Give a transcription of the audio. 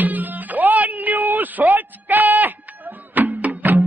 ओ new सोच के।